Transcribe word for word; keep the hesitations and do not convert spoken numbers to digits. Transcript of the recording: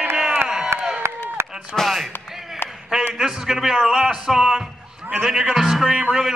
Amen. That's right. Hey, this is gonna be our last song, and then you're gonna scream really